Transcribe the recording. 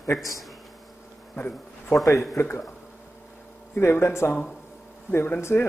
X മരുന്ന് photo എടുക്കുക. ഇത് എവിഡൻസ് ആണോ? ഇത് എവിഡൻസേ.